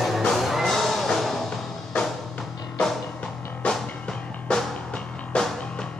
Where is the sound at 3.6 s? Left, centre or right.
Left.